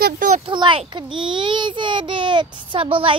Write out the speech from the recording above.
Built like these and it's some like.